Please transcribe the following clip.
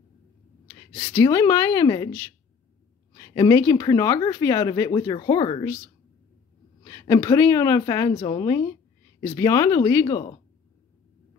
Stealing my image and making pornography out of it with your whores and putting it on fans only is beyond illegal.